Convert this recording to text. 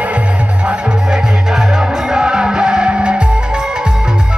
हाथों पे।